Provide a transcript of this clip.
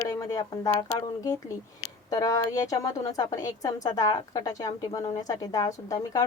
कढईमध्ये आपण डाळ काढून घेतली तर याच्यामधूनच आपण एक चमचा डाळ कटाची आमटी बनवण्यासाठी डाळसुद्धा मी काढून.